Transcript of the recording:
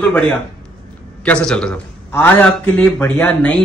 बिल्कुल बढ़िया। कैसा चल रहा है सब? आज आपके लिए बढ़िया नई।